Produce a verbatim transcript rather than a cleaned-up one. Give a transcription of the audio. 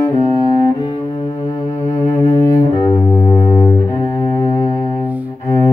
(no speech)